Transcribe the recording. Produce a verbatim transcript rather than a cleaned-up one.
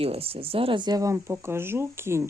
Зараз я вам покажу кінчик.